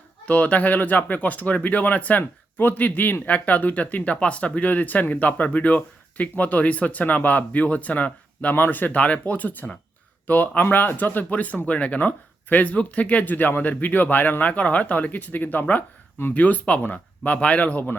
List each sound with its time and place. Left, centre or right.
0.3 s speech: left